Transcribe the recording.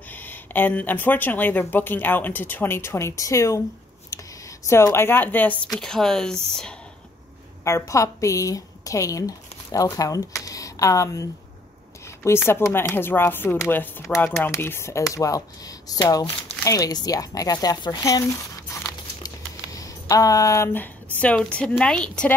And unfortunately, they're booking out into 2022. So I got this because our puppy, Kane, the elkhound, we supplement his raw food with raw ground beef as well. So anyways, yeah, I got that for him. So today,